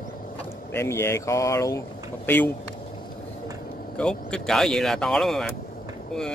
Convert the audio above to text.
Đem về kho luôn, kho tiêu. Cái út kích cỡ vậy là to lắm các bạn.